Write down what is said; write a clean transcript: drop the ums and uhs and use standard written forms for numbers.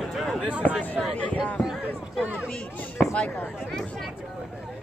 This is history. On the beach, Michael.